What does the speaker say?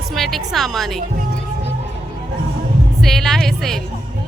Cosmetic सामान आहे. Sale आहे, सेल.